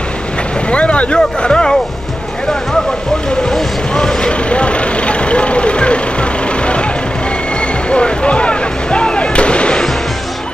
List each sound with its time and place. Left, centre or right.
0.7 s speech: left
3.4 s vehicle: centre
7.9 s artillery fire: left